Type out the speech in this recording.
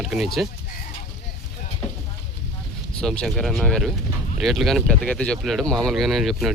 నుంచి సోమశంకర్ అన్న గారు రేట్లు కానీ పెద్దగా అయితే చెప్పలేడు, మామూలుగానే చెప్పినాడు.